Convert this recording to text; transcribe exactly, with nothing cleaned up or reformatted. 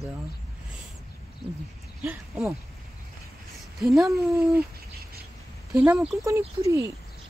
음. 어머, 대나무, 대나무 끈끈이 뿌리.